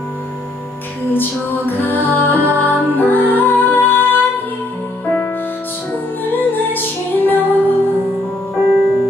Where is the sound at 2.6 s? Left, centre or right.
Left.